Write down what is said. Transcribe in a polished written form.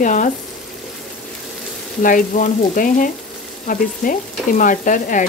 प्याज light brown हो गए हैं। अब इसमें टमाटर ऐड।